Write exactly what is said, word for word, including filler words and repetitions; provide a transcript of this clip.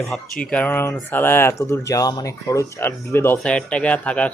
ভাবছি, কারণ সালা এত দূর যাওয়া মানে খরচ, আর দিবে দশ হাজার টাকা থাকা।